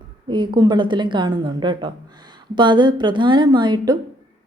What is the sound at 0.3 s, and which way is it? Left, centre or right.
A woman's voice, centre.